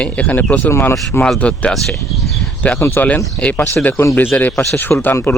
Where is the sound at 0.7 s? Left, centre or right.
Left.